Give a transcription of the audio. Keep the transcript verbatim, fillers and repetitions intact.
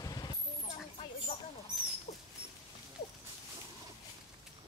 គូចានឹងបាយអុយបកដែរនោះ។